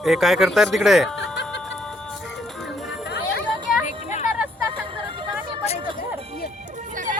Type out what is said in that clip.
ए, काय करताय तिकडे? रस्ता सांग जरा.